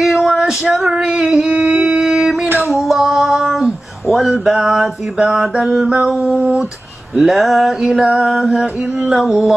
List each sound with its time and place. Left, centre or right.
0.0 s female singing: centre
1.5 s a sound: centre
2.7 s female singing: centre
7.2 s music: centre